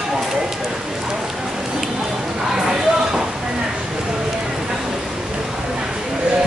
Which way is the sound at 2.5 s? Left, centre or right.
Centre.